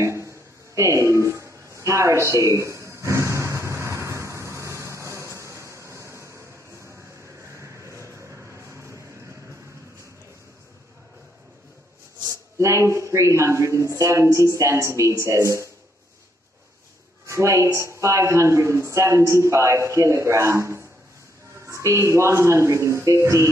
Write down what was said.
Fins. Parachute. Length 370 centimeters. Weight 575 kilograms. Speed 115.